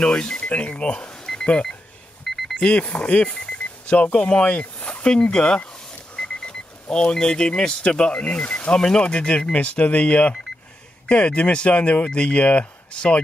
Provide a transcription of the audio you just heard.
Noise anymore. But if so, I've got my finger on the demister button. I mean, not the demister, the demister and the side